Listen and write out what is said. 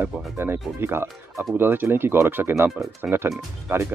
को हटाने को भी कहा। आपको बताते चलें कि गौरक्षा के नाम पर संगठन कार्य।